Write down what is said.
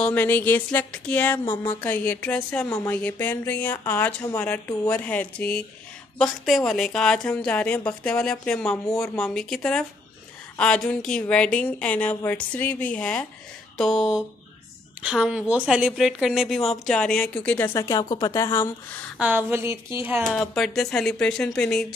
तो मैंने ये सिलेक्ट किया है, मम्मा का ये ड्रेस है, मम्मा ये पहन रही हैं। आज हमारा टूर है जी बख्ते वाले का। आज हम जा रहे हैं बख्ते वाले अपने मामू और मामी की तरफ। आज उनकी वेडिंग एनिवर्सरी भी है, तो हम वो सेलिब्रेट करने भी वहाँ जा रहे हैं, क्योंकि जैसा कि आपको पता है हम वलीद की बर्थडे सेलिब्रेशन पे नहीं।